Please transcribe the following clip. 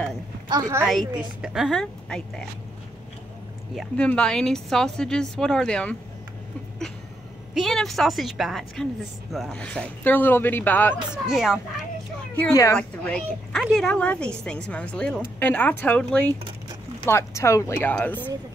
I ate this. I ate that. Yeah. Them Vienna sausages, what are them? Vienna sausage bites, kind of this, well, I'm gonna say. They're little bitty bites. Yeah. Here they're like the regular. I did. I love these things when I was little. And I totally, like totally, guys.